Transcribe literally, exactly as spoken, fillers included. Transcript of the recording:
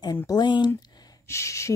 and Blaine. She